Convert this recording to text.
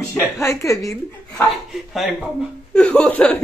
Hi, Kevin. Hi, hi, mama. What are